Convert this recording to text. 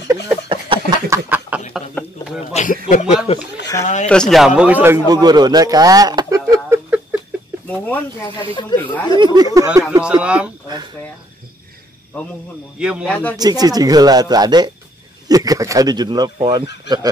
Terus nyambung sareng bu guruna, Kak. Mohon tiasa disumpingan. Waalaikumsalam. Les teh. Oh, muhun, muhun. Iya, muhun. Cik cicing heula atuh, Ade. Ya kakak di telepon.